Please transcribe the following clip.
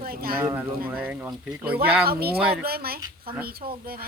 ช่วยกัน ลงแรงบางทีก็ หรือว่า ย่าง เขามี มวย โชคด้วยไหมเขามีโชคด้วยไหม